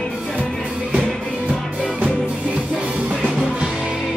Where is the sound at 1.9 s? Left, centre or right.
Right.